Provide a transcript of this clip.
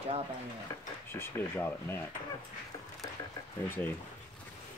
Job anywhere. She should get a job at Mac. There's a